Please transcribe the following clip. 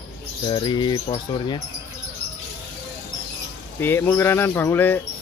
Dari posturnya. Piyikmu piranan Bang Ule?